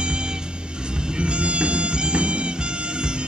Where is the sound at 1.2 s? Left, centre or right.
Right.